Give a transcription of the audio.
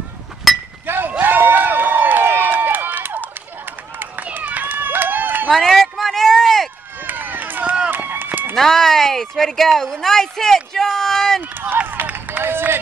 Go, go, go! Come on, Eric. Come on, Eric. Nice. Way to go. Nice hit, John. Nice hit.